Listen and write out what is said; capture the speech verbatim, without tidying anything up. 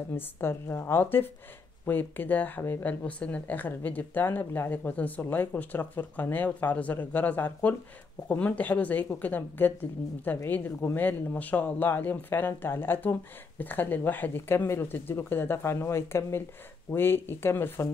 مستر عاطف. وبكده حبايب قلبي وصلنا لآخر الفيديو بتاعنا. بالله عليكم ما تنسوا ال like والاشتراك في القناة وتفعلوا زر الجرس على الكل، و comment حلو زيكم كده. بجد المتابعين الجمال اللي ما شاء الله عليهم فعلا تعليقاتهم بتخلي الواحد يكمل وتديله كده دفعه ان هو يكمل ويكمل في.